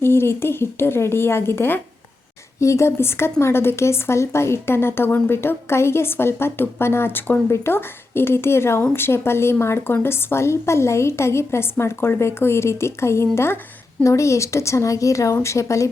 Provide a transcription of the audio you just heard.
ಈ ರೀತಿ ಹಿಟ್ಟು ರೆಡಿಯಾಗಿದೆ. ಈಗ ಬಿಸ್ಕತ್ ಮಾಡೋದಕ್ಕೆ ಸ್ವಲ್ಪ ಹಿಟ್ಟನ್ನು ತಗೊಂಡ್ಬಿಟ್ಟು ಕೈಗೆ ಸ್ವಲ್ಪ ತುಪ್ಪನ ಹಚ್ಕೊಂಡ್ಬಿಟ್ಟು ಈ ರೀತಿ ರೌಂಡ್ ಶೇಪಲ್ಲಿ ಮಾಡಿಕೊಂಡು ಸ್ವಲ್ಪ ಲೈಟಾಗಿ ಪ್ರೆಸ್ ಮಾಡ್ಕೊಳ್ಬೇಕು ಈ ರೀತಿ ಕೈಯಿಂದ. ನೋಡಿ ಎಷ್ಟು ಚೆನ್ನಾಗಿ ರೌಂಡ್ ಶೇಪಲ್ಲಿ.